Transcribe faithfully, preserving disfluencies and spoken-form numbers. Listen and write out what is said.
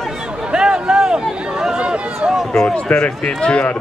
Około czterech pięciu yardów.